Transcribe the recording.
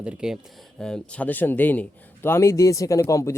তোমাদেরকে সাজেশন দেইনি। তো আমি দিয়েছি এখানে।